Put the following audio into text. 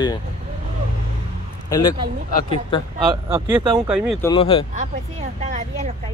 Sí. Aquí está. Aquí está un caimito, no sé. Ah, pues sí, están a 10 los caimitos.